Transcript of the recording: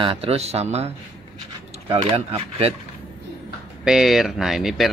Nah, terus sama kalian upgrade per. Nah, ini per.